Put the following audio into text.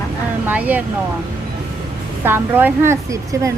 ไม้แยกหน่อ350ใช่ไหม